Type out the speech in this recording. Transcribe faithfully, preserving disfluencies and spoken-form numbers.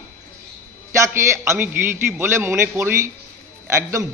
তাকে আমি গিলটি বলে মনে করি একদম।